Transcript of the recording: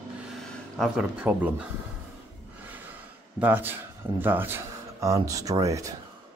I've got a problem. That and that aren't straight.